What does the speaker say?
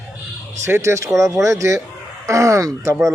সেই টেস্ট করার পরে যে তারপরে।